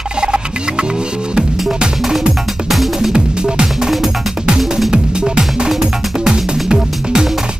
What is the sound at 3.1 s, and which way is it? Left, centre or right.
Music, right.